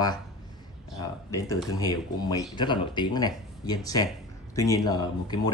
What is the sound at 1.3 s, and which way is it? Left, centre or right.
Speech, centre.